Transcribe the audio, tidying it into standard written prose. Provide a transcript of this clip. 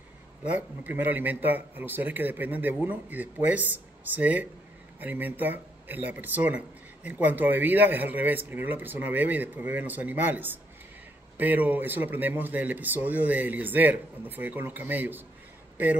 ¿Verdad? Uno primero alimenta a los seres que dependen de uno y después se alimenta la persona. En cuanto a bebida, es al revés. Primero la persona bebe y después beben los animales. Pero eso lo aprendemos del episodio de Eliezer, cuando fue con los camellos. Pero